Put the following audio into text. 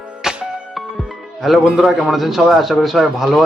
Hello বন্ধুরা, কেমন আছেন সবাই? আশা করি সবাই ভালো।